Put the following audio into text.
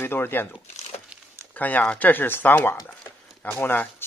堆都是电阻。看一下啊，这是3瓦的，然后呢，